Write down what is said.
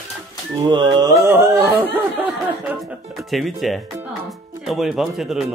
우와. 재밌지? 어. 어머니 밤새도록.